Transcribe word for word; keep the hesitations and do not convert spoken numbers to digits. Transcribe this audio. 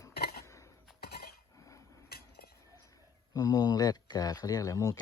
มะม่วงแรดกาเขาเรียกอะไรมะม่วง